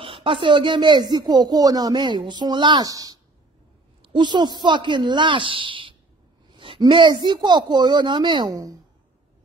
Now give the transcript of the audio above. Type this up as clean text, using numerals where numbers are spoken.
Paske yo gen mezi koko nan men yo. Ou son lach. Ou son fucking lach. Mezi koko yo nan men ou.